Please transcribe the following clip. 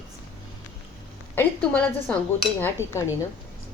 आणि तुम्हाला जर सांगू तर ह्या ठिकाणी ना.